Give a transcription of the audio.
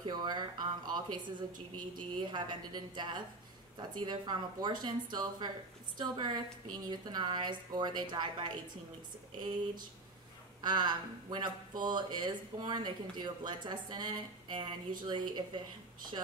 Cure. All cases of GBED have ended in death. That's either from abortion, stillbirth, being euthanized, or they died by 18 weeks of age. When a foal is born, they can do a blood test in it, and usually if it